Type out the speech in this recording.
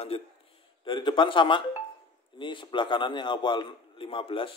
Lanjut. Dari depan sama, ini sebelah kanannya Aqua 15.